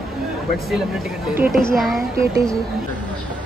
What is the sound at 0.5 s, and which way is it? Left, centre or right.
A woman's voice, centre.